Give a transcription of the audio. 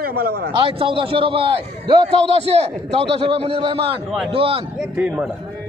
आय 1400 रुपये दो, 1400, 1400 रुपये मुनीर भाई मान दोन. तीन म्हणा.